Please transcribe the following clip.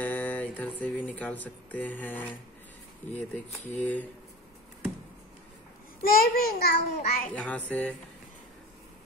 इधर से भी निकाल सकते हैं। ये देखिए, मैं भी गाऊंगा। यहाँ से।